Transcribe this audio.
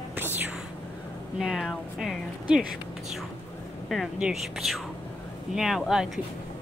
Now, and this, and this. Now I could.